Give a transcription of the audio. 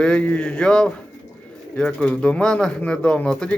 Приїжджав якось до мене недавно, а тоді.